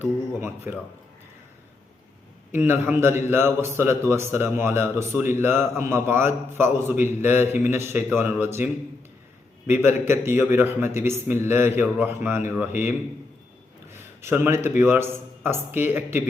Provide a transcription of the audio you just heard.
ওয়া মাগফিরা। ইন্নাল হামদুলিল্লাহ ওয়াসসালাতু ওয়াসসালামু আলা রাসূলিল্লাহ, আম্মা বা'দ, ফাউযু বিল্লাহি মিনাশ শাইতানির রাজিম, বিবারাকাতি ওয়া বিরহমাতি, বিসমিল্লাহির রহমানির রহিম। সম্মানিত ভিউয়ার্স, আজকে একটি